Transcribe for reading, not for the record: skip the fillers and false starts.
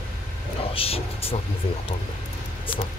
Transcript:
Oh shit, it's not moving at all, man. It's not.